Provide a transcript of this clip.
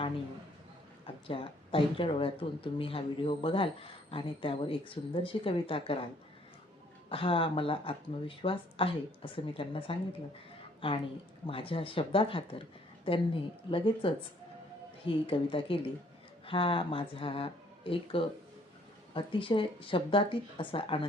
आणि आमच्या ताईंच्या डोळ्यातून तुम्ही हा व्हिडिओ बघाल आणि त्यावर एक सुंदरशी कविता कराल, हा मला आत्मविश्वास आहे, असं मी त्यांना सांगितलं. आणि माझ्या शब्दाखातर त्यांनी लगेचच ही कविता केली. हा माझा एक अतिशय शब्दातीत असा आनंद.